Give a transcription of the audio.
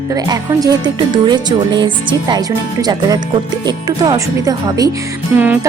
তবে এখন যেহেতু একটু দূরে চলে এসেছি, তাই জন্য একটু যাতায়াত করতে একটু তো অসুবিধা হবেই।